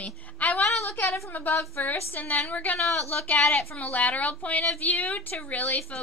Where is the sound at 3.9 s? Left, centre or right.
Left.